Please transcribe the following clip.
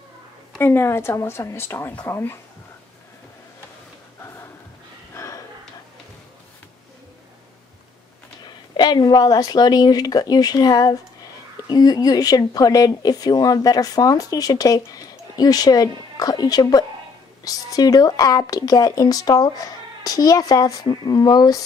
And now it's almost uninstalling Chrome. And while that's loading, you should put it, if you want better fonts, you should put sudo apt get install tff